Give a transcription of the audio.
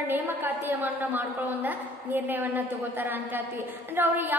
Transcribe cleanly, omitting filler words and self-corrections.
ನೇಮಕಾತಿಯನ್ನ ಮಾಡ್ಕೊಳ್ಳೋ ಒಂದು ನಿರ್ಣಯವನ್ನ ತಗೋತಾರ ಅಂತ ಹೇಳ್ತೀವಿ. ಅಂದ್ರೆ ಅವ್ರು ಯಾವ